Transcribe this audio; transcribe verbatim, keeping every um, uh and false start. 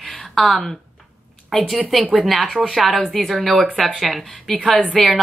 Um, I do think with natural shadows, these are no exception because they are not.